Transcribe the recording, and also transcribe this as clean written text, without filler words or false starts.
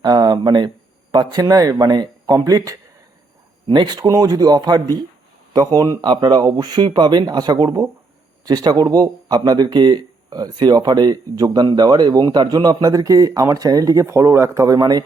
মানে পাচ্ছেন না, মানে কমপ্লিট। নেক্সট কোনো যদি অফার দিই তখন আপনারা অবশ্যই পাবেন, আশা করব, চেষ্টা করব আপনাদেরকে সেই অফারে যোগদান দেওয়ার। এবং তার জন্য আপনাদেরকে আমার চ্যানেলটিকে ফলো রাখতে হবে, মানে।